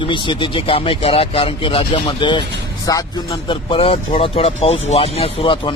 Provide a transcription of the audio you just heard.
तुम्ही शेतीची कामे करा, कारण की राज्यामध्ये 7 जून नंतर परत थोडा थोडा पाऊस वाढण्यास सुरुवात होणार.